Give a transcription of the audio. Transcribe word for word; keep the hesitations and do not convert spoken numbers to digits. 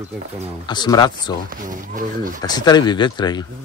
Ten kanál. A smrad, co? No, hrozný. Tak si tady vyvětrej.